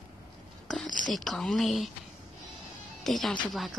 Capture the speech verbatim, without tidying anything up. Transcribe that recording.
ก็เสร็จของเลย ได้ตามสบายก็